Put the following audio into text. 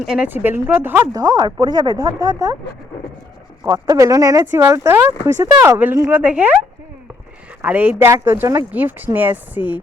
এনেছি, বেলুনগুলো ধর ধর, পড়ে যাবে, ধর ধর ধর। কত বেলুন এনেছি বলতো, খুশি তো বেলুনগুলো দেখে? আর এই দেখ, তোর জন্য গিফট নিয়ে এসেছি।